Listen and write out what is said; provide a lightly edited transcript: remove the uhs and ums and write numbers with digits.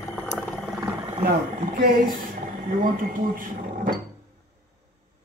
Now, in case you want to put